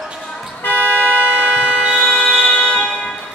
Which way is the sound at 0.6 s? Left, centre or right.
Left.